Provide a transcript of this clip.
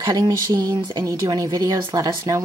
cutting machines and you do any videos, let us know.